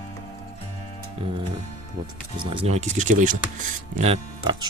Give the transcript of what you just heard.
От, не знаю, з нього якісь кишки вийшли. Так,